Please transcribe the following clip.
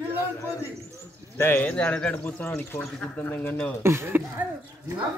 ఏంది అడగడ కూర్చున్నావు? నీ కోతి గుర్తుంది.